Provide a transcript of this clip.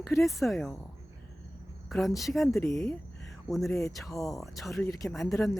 그랬어요. 그런 시간들이 오늘의 저를 이렇게 만들었네요.